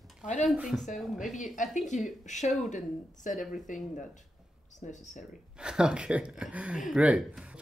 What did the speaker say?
I don't think so. Maybe I think you showed and said everything that is necessary. Okay, great.